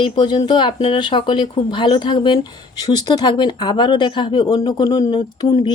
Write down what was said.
এই পর্যন্ত আপনারা সকলে খুব ভালো থাকবেন, সুস্থ থাকবেন। আবারও দেখা হবে অন্য কোনো নতুন।